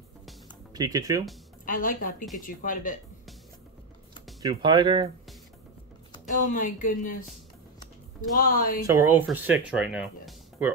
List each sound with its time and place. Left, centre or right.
0.7 s speech: centre
1.7 s a woman's voice: left
4.4 s speech: centre
6.1 s speech: left
8.4 s a woman's voice: left
8.8 s speech: centre